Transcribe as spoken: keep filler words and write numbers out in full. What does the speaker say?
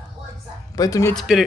Поэтому я теперь.